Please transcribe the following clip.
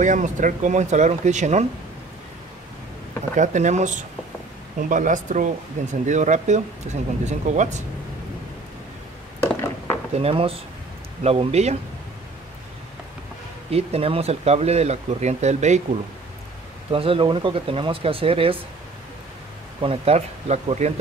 Voy a mostrar cómo instalar un kit xenón. Acá tenemos un balastro de encendido rápido de 55 watts. Tenemos la bombilla y tenemos el cable de la corriente del vehículo. Entonces lo único que tenemos que hacer es conectar la corriente.